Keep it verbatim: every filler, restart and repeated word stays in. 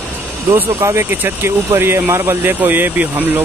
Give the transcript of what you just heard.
दोस्तों काबे के छत के ऊपर ये मार्बल देखो, ये भी हम लोग।